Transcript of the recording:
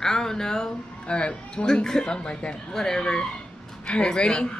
I don't know. All right, 20, something like that. Whatever. All right, ready?